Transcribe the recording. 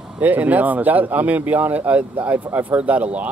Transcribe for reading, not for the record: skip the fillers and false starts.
And that's that. I'm gonna be honest. I've heard that a lot.